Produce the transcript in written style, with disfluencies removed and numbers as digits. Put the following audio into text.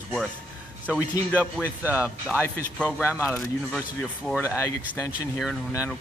Worth. So we teamed up with the iFish program out of the University of Florida Ag Extension here in Hernando